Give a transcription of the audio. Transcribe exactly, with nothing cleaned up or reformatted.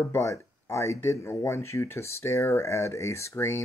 But I didn't want you to stare at a screen.